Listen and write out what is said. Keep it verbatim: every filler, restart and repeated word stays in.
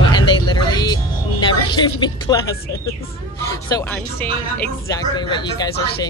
And they literally never gave me glasses. So I'm seeing exactly what you guys are seeing.